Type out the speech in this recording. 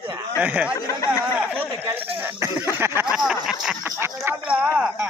அந்த காலத்துல.